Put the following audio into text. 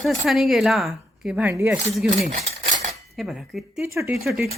तीर्थस्थानी गेला की भांडी अशीच घेऊन यायची. हे बघा, किती छोटी छोटी.